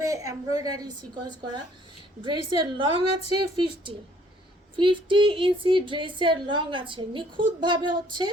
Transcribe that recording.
Embroidery sequence করা। ড্রেসের long আছে 50 ইঞ্চি ড্রেসের লং আছে। নিখুঁতভাবে হচ্ছে।